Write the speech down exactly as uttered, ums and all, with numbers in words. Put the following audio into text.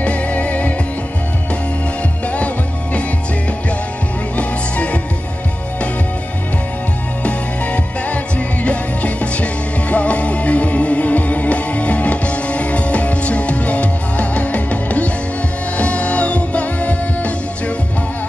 แม้วันนี้จะยังรู้สึก แม้จะยังคิดถึงเขาอยู่ ทุกลมหายแล้วมันจะผ่าน